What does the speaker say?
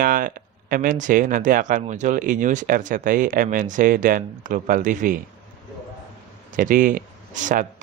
MNC nanti akan muncul iNews, RCTI, MNC, dan Global TV. Jadi satu.